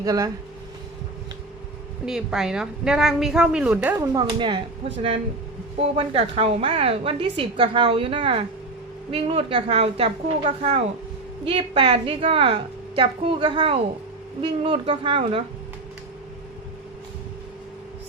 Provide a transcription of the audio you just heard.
กันละ นี่ไปเนาะแนวทางมีเข้ามีหลุดเด้อคุณพ่อคุณแม่ เพราะฉะนั้นปูเพิ่นกับเข้ามาวันที่10กับเข้าอยู่นะคะ วิ่งรูดกับเข้าจับคู่ก็เข้า28นี่ก็จับคู่ก็เข้า วิ่งรูดก็เข้าเนาะ